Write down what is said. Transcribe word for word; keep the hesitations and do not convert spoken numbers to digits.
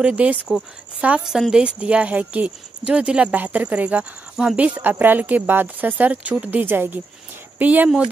पूरे देश को साफ संदेश दिया है कि जो जिला बेहतर करेगा वहां बीस अप्रैल के बाद सशर्त छूट दी जाएगी। पीएम मोदी।